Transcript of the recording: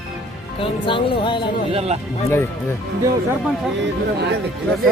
काम चांगलं व्हायला लागलं. नाही. सरपंच.